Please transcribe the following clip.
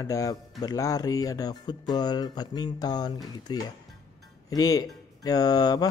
Ada berlari, ada football, badminton kayak gitu ya. Jadi apa?